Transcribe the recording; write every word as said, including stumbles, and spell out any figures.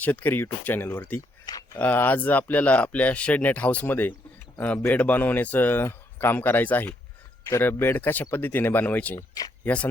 शेतकरी यूट्यूब चॅनलवरती. अ, आज आपल्याला आपल्या शेडनेट हाऊसमध्ये अ, बेड बनवण्याचं काम करायचं आहे. तर बेड कशा पद्धतीने बनवायचे या.